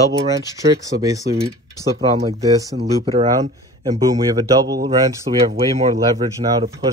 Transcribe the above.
Double wrench trick. So basically we slip it on like this and loop it around, and boom, we have a double wrench. So we have way more leverage now to push.